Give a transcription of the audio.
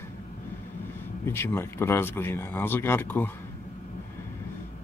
Widzimy, która jest godzina na zegarku.